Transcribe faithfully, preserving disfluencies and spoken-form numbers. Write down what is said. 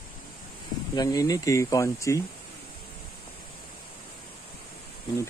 Yang ini dikunci. Ini.